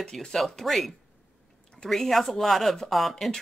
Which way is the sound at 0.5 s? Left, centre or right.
Centre.